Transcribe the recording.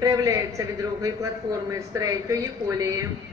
Відправляється від другої платформи з третьої колії.